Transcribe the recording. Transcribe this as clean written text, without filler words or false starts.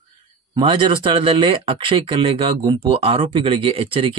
ಮಹಜರು ಸ್ಥಳದಲ್ಲೇ ಅಕ್ಷಯ್ ಕಲ್ಲೇಗ ಗುಂಪು ಆರೋಪಿಗಳಿಗೆ ಎಚ್ಚರಿಕೆ.